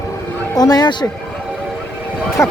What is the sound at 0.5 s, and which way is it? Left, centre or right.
Speech, left.